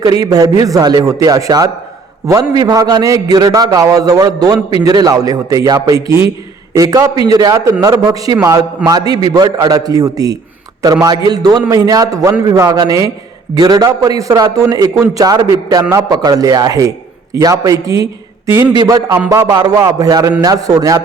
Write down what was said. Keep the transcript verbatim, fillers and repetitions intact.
शेतकरी भयभीत झाले होते. अशात वन विभागाने गिरडा गावाजवळ दोन पिंजरे लावले होते. यापैकी एका पिंजऱ्यात नरभक्षी मा मादी बिबट अडकली होती. तर मागील दोन महिन्यात वन विभागाने गिरडा परिसरातून एकूण चार बिबट्यांना पकडले आहे. यापैकी तीन बिबट अंबा बारवा अभयारण्यात सोडण्यात.